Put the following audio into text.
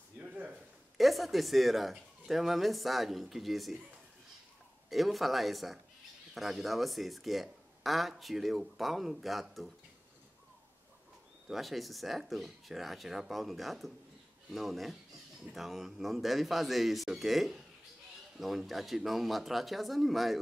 Essa terceira tem uma mensagem que diz, eu vou falar essa para ajudar vocês, que é atirei o pau no gato. Tu acha isso certo? Atirar pau no gato? Não, né? Então não deve fazer isso, ok? Não maltrate os animais.